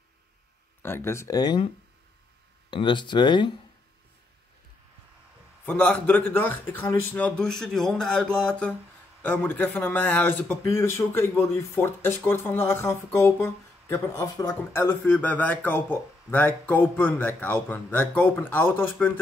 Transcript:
Kijk, dat is 1. En dat is 2. Vandaag een drukke dag. Ik ga nu snel douchen, die honden uitlaten. Moet ik even naar mijn huis de papieren zoeken. Ik wil die Ford Escort vandaag gaan verkopen. Ik heb een afspraak om 11 uur bij wijkopenauto's.nl.